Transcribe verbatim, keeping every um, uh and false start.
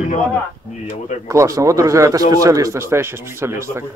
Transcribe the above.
Классно. Вот, друзья, это специалист, настоящий специалист. Так.